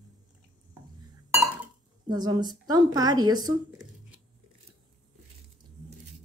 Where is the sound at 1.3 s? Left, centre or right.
Centre.